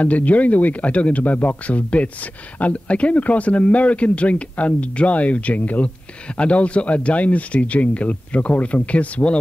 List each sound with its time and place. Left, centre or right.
0.0 s speech: left